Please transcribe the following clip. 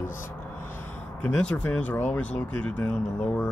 Condenser fans are always located down the lower